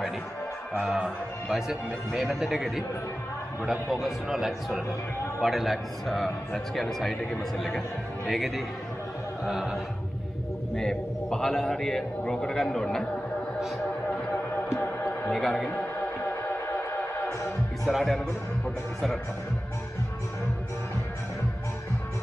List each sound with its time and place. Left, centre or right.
0.8 s a man's voice: centre
1.5 s a man's voice: centre
3.9 s a man's voice: centre
10.8 s a man's voice: centre
15.0 s a sound: centre
16.6 s music: left
17.3 s music: left
17.8 s a man's voice: centre